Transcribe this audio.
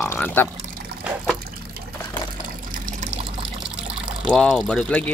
Mantap. Wow, badut lagi.